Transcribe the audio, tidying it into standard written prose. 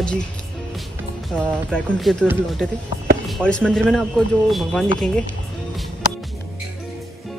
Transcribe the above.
जी बैकुंठ के दूर लौटे थे। और इस मंदिर में ना आपको जो भगवान दिखेंगे।